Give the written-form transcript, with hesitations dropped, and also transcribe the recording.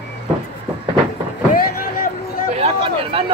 ¡Pégale, Blue Cuidado con mi hermano.